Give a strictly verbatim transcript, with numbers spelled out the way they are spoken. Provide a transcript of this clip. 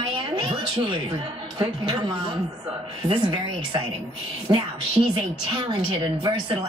Miami? Virtually. Come on. This is very exciting. Now, she's a talented and versatile